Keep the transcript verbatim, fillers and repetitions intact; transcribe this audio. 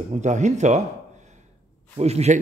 Und dahinter, wo ich mich ja